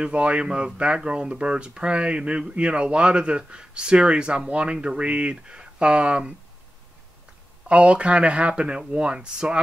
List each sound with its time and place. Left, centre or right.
0.0 s speech: right
7.6 s speech: right